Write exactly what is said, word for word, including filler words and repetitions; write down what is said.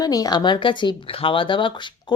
মানে আমার কাছে খাওয়া দাওয়া।